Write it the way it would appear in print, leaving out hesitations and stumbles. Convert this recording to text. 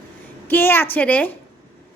কে আছে রে?